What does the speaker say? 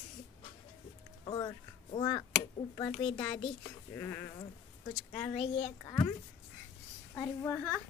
और वहाँ ऊपर पे दादी कुछ कर रही है काम। और वहाँ।